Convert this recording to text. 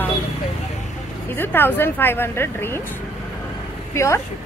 ಇದು 1500 range, pure.